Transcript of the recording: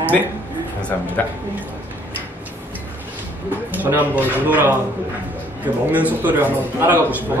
네, 감사합니다. 전에 한번 윤호랑 그 먹는 속도를 한번 따라가고 싶어.